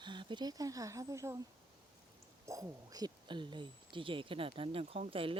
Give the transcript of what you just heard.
หาไปด้วยกันค่ะท่านผู้ชม โอ้โหเห็ดอะไรจะใหญ่ขนาดนั้นยังข้องใจเรื่อง